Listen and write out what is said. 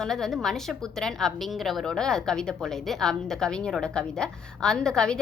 சொன்னது வந்து மனுஷபுத்திரன் அப்படிங்கிறவரோட கவிதை போல இது. அந்த கவிஞரோட கவிதை. அந்த கவிதை.